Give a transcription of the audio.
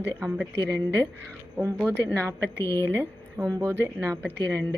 52 947 942.